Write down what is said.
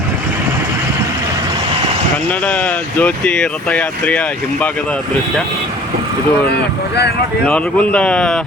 ಕನ್ನಡ ಜ್ಯೋತಿ ರಥಯಾತ್ರೆಯ ಹಿಂಭಾಗದ ದೃಶ್ಯ ಇದು. ನರಗುಂದ.